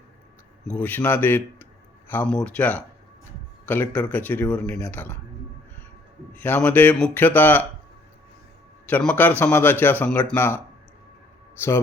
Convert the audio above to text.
घोषणा देत हा मोर्चा कलेक्टर कचेरीवर नेण्यात आला. ह्यामध्ये मुख्यतः चर्मकार समाजाच्या संघटना.